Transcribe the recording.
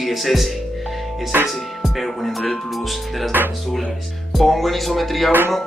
Es ese, pero poniéndole el plus de las bandas tubulares. Pongo en isometría 1.